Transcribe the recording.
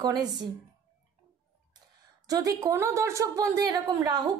গণেশজি। যদি কোনো দর্শক বন্ধু এরকম রাহু